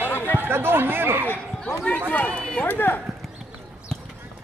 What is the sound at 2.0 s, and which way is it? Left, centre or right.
Speech, left.